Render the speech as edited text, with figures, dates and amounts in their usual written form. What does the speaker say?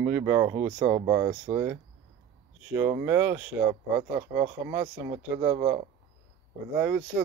בערוץ 14, שאומר שהפת"ח והחמאס הם אותו דבר. ודאי הוא צודק.